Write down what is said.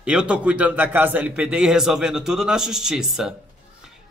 Eu tô cuidando da casa LPD e resolvendo tudo na justiça.